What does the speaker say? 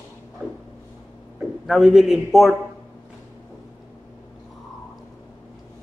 Now we will import.